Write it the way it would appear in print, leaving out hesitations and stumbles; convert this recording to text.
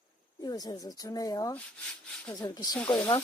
이웃에서 주네요. 그래서 이렇게 심고 이만큼.